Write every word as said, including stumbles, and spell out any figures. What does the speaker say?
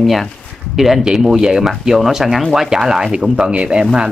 Nha. Chứ để anh chị mua về mặc vô nó sao ngắn quá trả lại thì cũng tội nghiệp em ha.